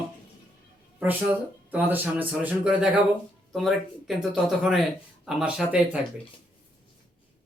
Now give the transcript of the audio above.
প্রশ্ন তোমাদের সামনে সলিউশন করে দেখাবো। তোমরা কিন্তু ততক্ষণে আমার সাথেই থাকবে।